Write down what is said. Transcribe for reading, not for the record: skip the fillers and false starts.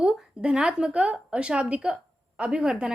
ಧನಾತ್ಮಕ ಅಶಾಬ್ದಿಕ ಅಭಿವರ್ಧನ.